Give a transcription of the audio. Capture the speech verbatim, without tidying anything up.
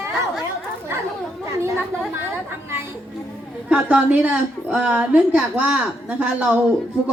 แล้วพรุ่งนี้นัดลงมาแล้วทำไง ค่ะตอนนี้นะเอ่อเนื่องจากว่านะคะเราผู้